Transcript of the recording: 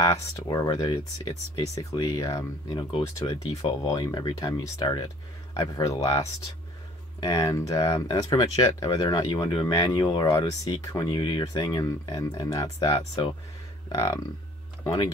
Last, or whether it's basically you know, goes to a default volume every time you start it. I prefer the last. And that's pretty much it. Whether or not you want to do a manual or AutoSeq when you do your thing, and that's that. So I want to